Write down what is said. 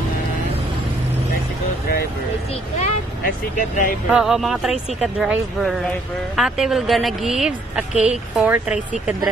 Tricycle driver. Tricycle. Tricycle driver. Oo, mga tricycle driver. Driver. Ate will gonna give a cake for tricycle driver.